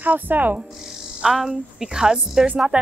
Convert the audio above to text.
How so? Because there's not that